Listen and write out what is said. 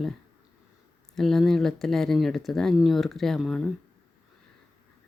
നല്ല നീളത്തിൽ അരിഞ്ഞെടുത്തത് 500 ഗ്രാമാണ്.